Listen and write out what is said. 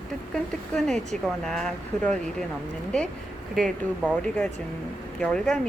뜨끈뜨끈해지거나 그럴 일은 없는데 그래도 머리가 좀 열감이.